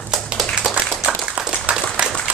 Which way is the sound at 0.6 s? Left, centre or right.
Centre.